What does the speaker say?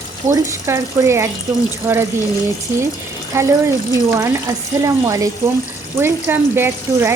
পরিষ্কার করে একদম ঝরা দিয়ে নিয়েছি। হ্যালো এভরিওয়ান, আসসালামু আলাইকুম, welcome back to.